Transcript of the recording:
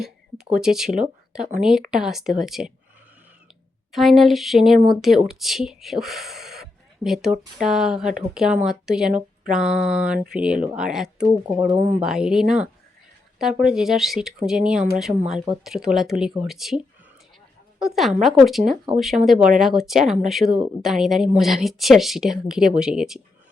কোচে ছিল, তা অনেকটা আসতে হয়েছে। ফাইনালি ট্রেনের মধ্যে উঠছি। উফ, ভেতরটা ঢোকা মাত্রই যেন প্রাণ ফিরে এলো। আর এত গরম বাইরে না। তারপরে যে যার সিট খুঁজে নিয়ে আমরা সব মালপত্র তোলাতুলি করছি। ও তো আমরা করছি না, অবশ্যই আমাদের বরেরা করছে, আর আমরা শুধু দাঁড়িয়ে দাঁড়িয়ে মজা নিচ্ছি আর সিটে ঘিরে বসে গেছি।